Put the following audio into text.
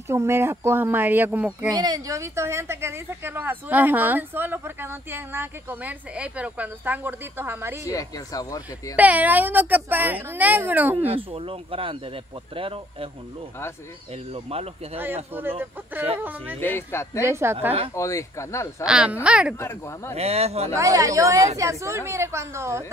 Comer esa cosa amarilla como que. Miren, yo he visto gente que dice que los azules se comen solos porque no tienen nada que comerse. Ey, pero cuando están gorditos amarillos. Sí, es que el sabor que tiene. Pero hay uno que es negro. Un azulón grande de potrero es un lujo. Ah, sí. Lo malo es que sea un azulón. De potrero, sí. De Ixtatén o de Izcanal, ¿sabes? Amargo. Amargo, amargo. Vaya, yo ese azul, mire, cuando